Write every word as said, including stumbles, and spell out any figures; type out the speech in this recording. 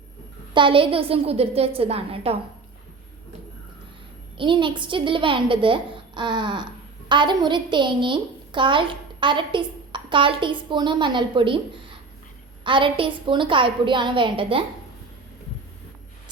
തലേ ദിവസം കുതിർത്ത് വെച്ചതാണ് കേട്ടോ. ഇനി നെക്സ്റ്റ് ഇതിൽ വേണ്ടത് അരമുറി തേങ്ങയും കാൽ അര ടീ കാൽ ടീസ്പൂണ് മഞ്ഞൾപ്പൊടിയും അര ടീസ്പൂണ് കായപ്പൊടിയുമാണ് വേണ്ടത്.